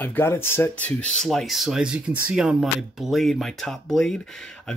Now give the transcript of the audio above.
I've got it set to slice. So as you can see on my blade, my top blade, I've